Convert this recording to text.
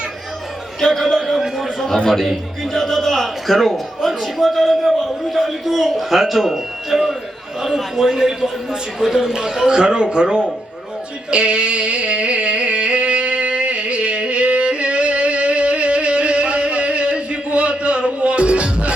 કે કદાચ આ મોરસો અમારી. મૂકીને જતા હતા. ખરો. પણ શિકોતરે મેં બાવડું ચાલ્યું હતું સાચો. કે તારું કોઈ નહીં તો આજ હું શિકોતર માતા. ખરો ખરો. એ શિકોતર.